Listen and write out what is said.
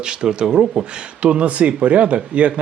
2024 року, то на цей порядок, як